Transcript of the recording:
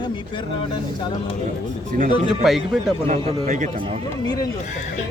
మీ పేరు రావడానికి చాలా మంది కొంచెం పైకి పెట్టా లోగోలు. మీరేం చూస్తారు?